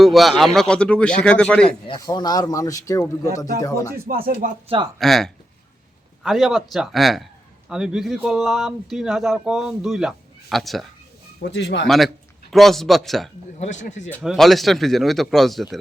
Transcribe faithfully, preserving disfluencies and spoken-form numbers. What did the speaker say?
বা আমরা কতটুকু শিখাতে পারি? এখন আর মানুষকে অভিজ্ঞতা দিতে হবে না। পঁচিশ মাসের বাচ্চা, হ্যাঁ, আরিয়া বাচ্চা, হ্যাঁ, আমি বিক্রি করলাম তিন হাজার কম দুই লাখ। আচ্ছা, পঁচিশ মাস। মানে ক্রস বাচ্চা, হলস্টাইন ফ্রিজিয়ান, ওই তো ক্রস জাতের।